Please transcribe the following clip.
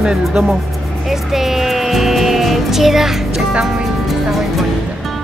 El domo? Chida. Está muy bonito.